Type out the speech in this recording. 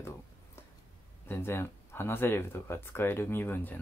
ど、全然鼻セレブとか使える身分じゃ。